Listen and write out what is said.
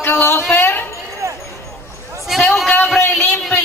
Калофер, село Габра Елин.